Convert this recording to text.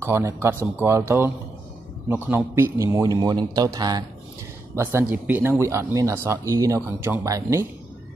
គ្រាន់តែកត់សម្គាល់ទៅនៅក្នុងពាក្យនីមួយៗនឹងទៅថាបើសិនជាពាក្យហ្នឹងវាអត់មានអក្សរ e នៅខាងចុងបែបនេះ។